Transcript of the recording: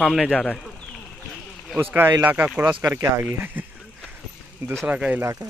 सामने जा रहा है, उसका इलाका क्रॉस करके आ गया है, दूसरा का इलाका।